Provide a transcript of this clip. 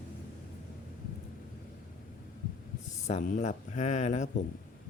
สำหรับ 5 นะครับผม